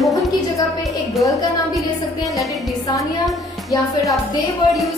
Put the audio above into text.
मोहन की जगह पे एक गर्ल का नाम भी ले सकते हैं, let it be Sania, या फिर आप दे वर्ड यूज।